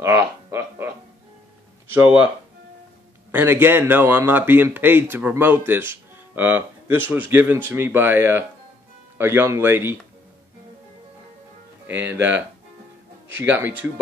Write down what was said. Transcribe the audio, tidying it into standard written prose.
So, and again, no, I'm not being paid to promote this. This was given to me by a young lady, and she got me two.